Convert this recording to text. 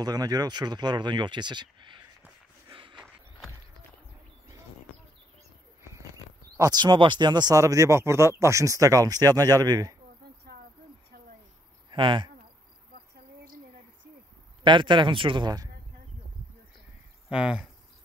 Aldığına görə uçurduqlar, oradan yol keçir. Atışma başlayanda Sarı bir deyə bax burada daşın üstə qalmışdı. Yadına gəlib evi. Oradan çağırdım Çalayı. Hə. Bax Çalayevin elə bir ki. Bəri tərəfini uçurduqlar. Hə.